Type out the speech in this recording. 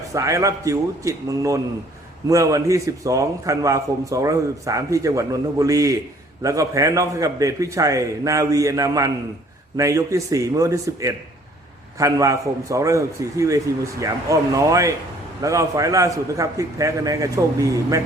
สายรับจิ๋วจิตเมืองนนท์เมื่อวันที่ 12 ธันวาคม 263 ที่จังหวัดนนทบุรี แล้วก็แพ้น็อกให้กับเดชพิชัย นาวีอนามัน ในยกที่ 4 เมื่อวันที่ 11 ธันวาคม 264 ที่เวทีมวยสยามอ้อมน้อย แล้วก็ไฟต์ล่าสุดนะครับที่แพ้คะแนนกับโชคดีแม็ก